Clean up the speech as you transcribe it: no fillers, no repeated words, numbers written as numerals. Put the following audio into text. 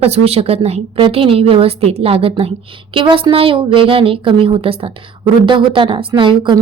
पचवू शकत नाही, प्रथिने व्यवस्थित लागत नाही किंवा स्नायू वेगाने कमी होत असतात. वृद्ध होताना स्नायू कमी.